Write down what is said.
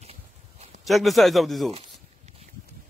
Check the size of these holes.